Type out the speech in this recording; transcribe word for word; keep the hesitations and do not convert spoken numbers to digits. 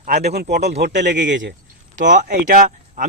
আর দেখুন পটল ধরতে লেগে গেছে। তো এইটা।